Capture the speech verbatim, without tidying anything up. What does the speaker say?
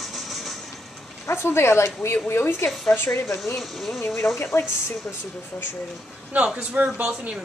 That's one thing I like. We we always get frustrated, but me, me and you, we don't get like super, super frustrated. No, because we're both in even.